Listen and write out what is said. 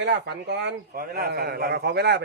วลาฝันก่อน ขอเวลาฝันก่อน แล้วก็ขอเวลา